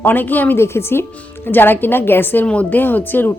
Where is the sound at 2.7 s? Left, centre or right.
Left.